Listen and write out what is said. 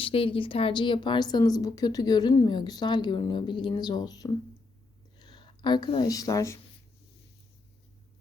İşle ilgili tercih yaparsanız bu kötü görünmüyor, güzel görünüyor, bilginiz olsun. Arkadaşlar.